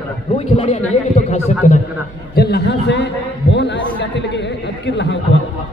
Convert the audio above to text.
नुई खिलाड़ी ये तो खासियत कना जे लहा से बॉल आयरन गाते लगे अतकिर लहा को।